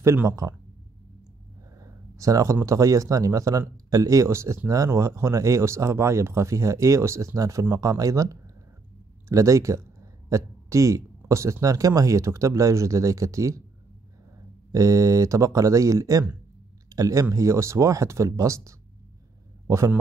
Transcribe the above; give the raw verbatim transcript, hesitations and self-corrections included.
في المقام. سنأخذ متغير ثاني، مثلا ال A أس اثنان، وهنا A أس أربعة، يبقى فيها A أس اثنان في المقام أيضا. لديك ال T أس اثنان كما هي تكتب، لا يوجد لديك T. إيه، تبقى لدي ال M، ال M هي أس واحد في البسط وفي.